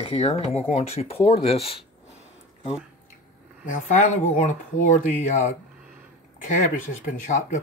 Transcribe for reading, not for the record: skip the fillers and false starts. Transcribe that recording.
Here, and we're going to pour this. Now finally we're going to pour the cabbage that's been chopped up.